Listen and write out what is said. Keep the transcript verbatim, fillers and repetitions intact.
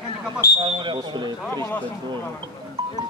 Bossule, e treisprezece doi, mă.